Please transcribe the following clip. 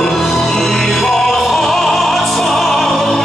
Leave our hearts.